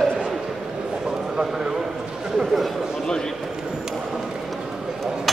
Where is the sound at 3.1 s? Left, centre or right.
Centre.